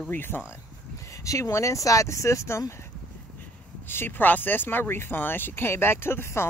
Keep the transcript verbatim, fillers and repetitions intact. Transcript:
Refund. She went inside the system. She processed my refund. She came back to the phone.